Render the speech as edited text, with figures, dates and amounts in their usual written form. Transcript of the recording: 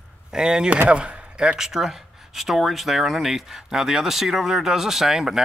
And you have extra storage there underneath. Now the other seat over there does the same, but now